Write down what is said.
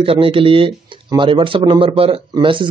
करने के लिए हमारे व्हाट्सएप नंबर पर मैसेज।